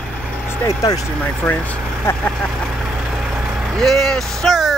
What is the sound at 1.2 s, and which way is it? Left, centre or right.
Speech, left.